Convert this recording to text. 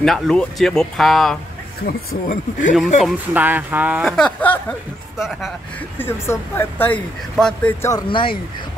អ្នកលក់ជាបុប្ផា ក្នុងសួន ខ្ញុំសុំស្នេហា ខ្ញុំសុំបែតីបានទេចរណៃ។